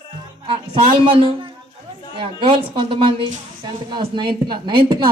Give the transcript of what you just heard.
Salmon, girls కొంతమంది 10th class, 9th class, 9th class.